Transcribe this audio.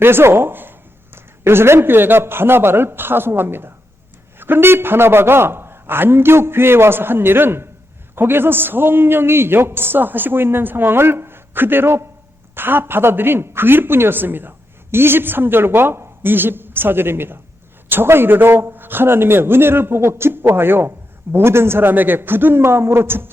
그래서 예루살렘 교회가 바나바를 파송합니다. 그런데 이 바나바가 안디옥 교회에 와서 한 일은 거기에서 성령이 역사하시고 있는 상황을 그대로 다 받아들인 그 일뿐이었습니다. 23절과 24절입니다. 저가 이르러 하나님의 은혜를 보고 기뻐하여 모든 사람에게 굳은 마음으로 주께